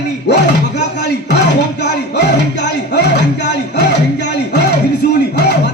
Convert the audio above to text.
Mahakali, Omkali, Bengali, Angali, Bengali, Trishuli.